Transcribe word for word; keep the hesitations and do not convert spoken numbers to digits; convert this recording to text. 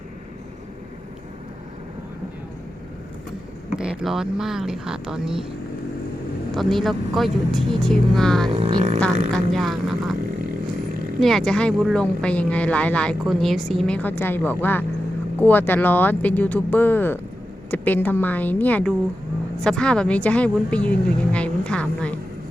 แดดร้อนมากเลยค่ะตอนนี้ ตอนนี้เราก็อยู่ที่ทีมงานอินตันกันยางนะคะ เนี่ยจะให้วุ้นลงไปยังไงหลายๆ คน FC ไม่เข้าใจบอกว่า กลัวแต่ร้อนเป็นยูทูบเบอร์จะเป็นทำไมเนี่ยดูสภาพแบบนี้จะให้วุ้นไปยืนอยู่ยังไงวุ้นถามหน่อย